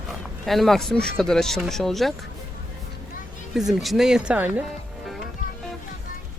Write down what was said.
Yani maksimum şu kadar açılmış olacak. Bizim için de yeterli.